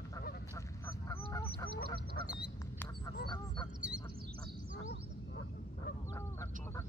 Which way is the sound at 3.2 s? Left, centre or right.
Centre.